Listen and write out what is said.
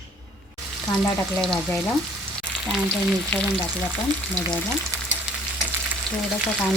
कांदा टाकला आहे भाजायला. त्यानंतर मिरच्या पण टाकल्या आपण भाजायला. थोडासा कांदा.